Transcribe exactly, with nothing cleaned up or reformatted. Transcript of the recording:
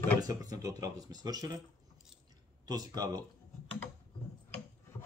петдесет процента от работа сме свършили. Този кабел.